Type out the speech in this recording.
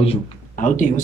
Áudio. Audio.